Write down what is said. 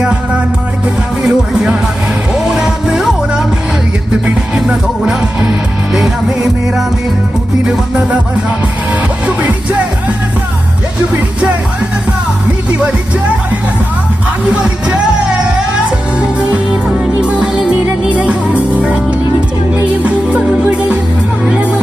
ആടാൻ മാണിക്യക്കാവിൽ ഉറഞ്ഞാടാൻ. ഓനാന്ന് ഓനാന്ന് എത്ത് പിടിക്കുന്നതോനാന്ന്, നേരാന്നേ നേരാന്നേ കൂട്ടിന് വന്നതവനാ. ഒത്തു പിടിച്ചേ, ഏറ്റു പിടിച്ചേ, നീട്ടി വലിച്ചേ, ആഞ്ഞു വലിച്ചേ. മാണിമാല നിരനിരയായി അകിലടി ചെണ്ടയും പൂങ്കുഴലും.